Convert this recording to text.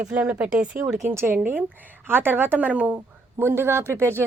ఫ్లేమ్లో పెట్టేసి ఉడికించేయండి. ఆ తర్వాత మనము ముందుగా ప్రిపేర్